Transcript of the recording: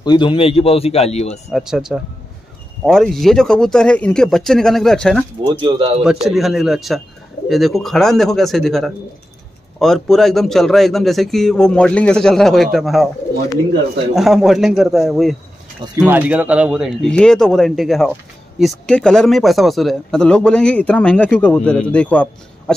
पूरी धूम में एक ही पाउसी काली है बस। अच्छा। और ये जो कबूतर है, इनके बच्चे निकालने के लिए अच्छा है ना? बहुत जोरदार। बच्चे निकालने के लिए अच्छा। ये देखो खड़ा, देखो कैसे दिखा रहा है और पूरा एकदम चल रहा है, एकदम जैसे कि वो मॉडलिंग जैसे चल रहा है वो एकदम। हाँ, मॉडलिंग करता है। हाँ, मॉडलिंग करता है वही। उसकी मालिका का कलर बहुत एंटीक। ये तो बहुत एंटीक है। हाँ, इसके कलर में ही पैसा वसूल है, मतलब लोग बोलेंगे इतना महंगा क्यों कबूतर है, तो देखो आप।